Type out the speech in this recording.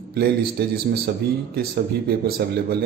Play list है जिसमें सभी के सभी पेपर्स अवेलेबल है।